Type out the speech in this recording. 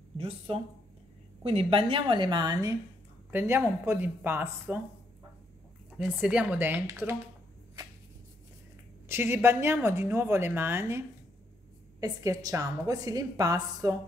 Giusto? Quindi bagniamo le mani, prendiamo un po' di impasto, lo inseriamo dentro, ci ribagniamo di nuovo le mani e schiacciamo, così l'impasto.